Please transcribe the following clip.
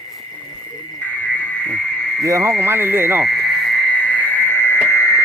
เหยื่อเฮาก็มาเรื่อยๆเนาะ